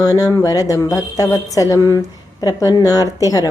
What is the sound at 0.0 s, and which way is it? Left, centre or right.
A woman's voice, left.